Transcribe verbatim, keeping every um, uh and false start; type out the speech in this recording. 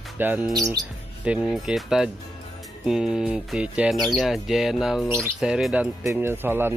Dan tim kita hmm, di channelnya Jenal Nurseri dan timnya Solar.